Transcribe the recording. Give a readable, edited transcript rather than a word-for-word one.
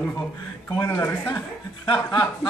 ¿Cómo era la risa?